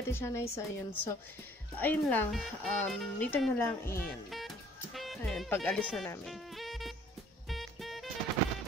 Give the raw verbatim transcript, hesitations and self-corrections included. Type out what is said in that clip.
Ate Shanay, so ayun. So, ayun lang. Um, later na lang and ayun, pag-alis na namin.